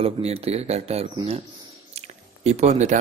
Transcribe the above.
பண்ணி எடுத்துக்க கரெக்டாக இருக்குங்க. இப்போ அந்த